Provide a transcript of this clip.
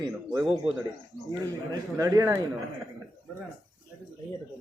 ನೀನು ಹೋಗ್ಬೋದು, ನಡಿ ನಡಿಯೋಣ ನೀನು.